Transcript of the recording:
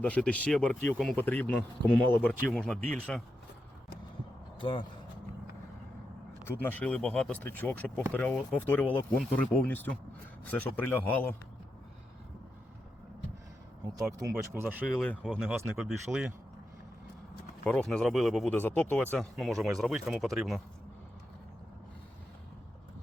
Дошити ще бортів, кому потрібно. Кому мало бортів, можна більше. Так. Тут нашили багато стрічок, щоб повторювало контури повністю. Все, що прилягало. Отак тумбочку зашили, вогнегасник обійшли. Порог не зробили, бо буде затоптуватися. Ну, можемо і зробити, кому потрібно.